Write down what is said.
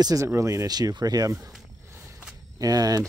This isn't really an issue for him. And